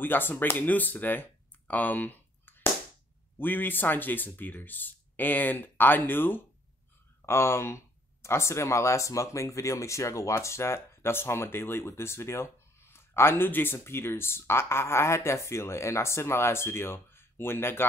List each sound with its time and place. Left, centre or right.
0.0 s speech: left